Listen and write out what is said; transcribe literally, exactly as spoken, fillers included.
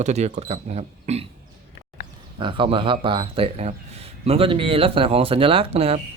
ตัวทีกดกลับนะครับ อ่าเข้ามาพระป่าเตะนะครับ มันก็จะมีลักษณะของสัญลักษณ์นะครับ